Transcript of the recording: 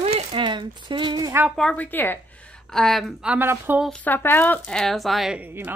It and see how far we get. I'm going to pull stuff out as I,